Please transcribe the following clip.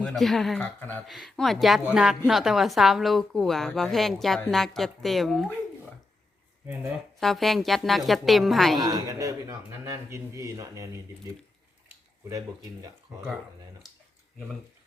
มื้อนั้นคักขนาด ว่าจัดหนักเนาะแต่ว่า3 โลกว่าบ่แพงจัดหนักจัดเต็ม แม่นเด้อ สาวแพงจัดหนักจัดเต็มให้ กันเด้อพี่น้องนั่นๆกินที่เนาะแนวนี้ดิบๆกูได้บ่กินกะขอโทษอะไรเนาะ เนี่ยมัน